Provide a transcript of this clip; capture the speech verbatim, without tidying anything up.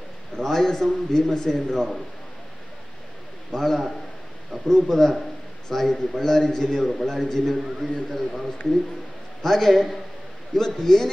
ರಾಯಸಂ ಭೀಮಸೇನ್ ರಾವ್ ಬಹಳ ಅಪರೂಪದ ಸಾಹಿತಿ, ಬಳ್ಳಾರಿ ಜಿಲ್ಲೆಯವರು, ಬಳ್ಳಾರಿ ಜಿಲ್ಲೆಯವರು ಇದ್ದೀರಿ ಅಂತ ನಾನು ಭಾವಿಸ್ತೀನಿ. ಹಾಗೆ ಇವತ್ತು ಏನೇ.